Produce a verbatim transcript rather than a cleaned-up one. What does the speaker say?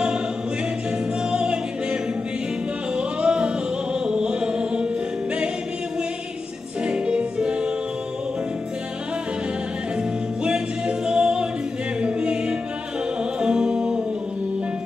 We're just ordinary people. Maybe we should take it slow, 'cause we're just ordinary people.